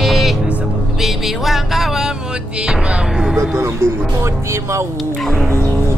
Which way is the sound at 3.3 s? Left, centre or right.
Right.